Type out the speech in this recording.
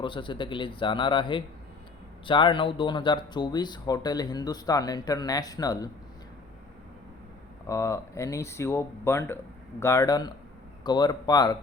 Process इथे केली जाणार आहे. 4/9/2024, Hotel Hindustan International, NECO Bund Garden Cover Park.